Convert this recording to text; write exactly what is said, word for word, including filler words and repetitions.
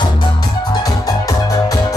(no speech)